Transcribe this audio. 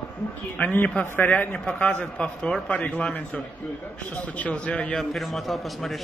Они не повторяют, не показывают повтор по регламенту, что случилось. Я перемотал посмотреть.